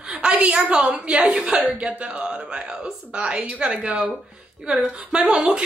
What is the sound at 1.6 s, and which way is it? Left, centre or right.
Speech, right.